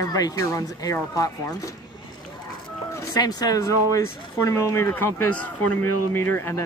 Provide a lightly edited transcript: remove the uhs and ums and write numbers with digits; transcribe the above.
Everybody here runs AR platforms. Same set as always, 40mm compass, 40mm, and then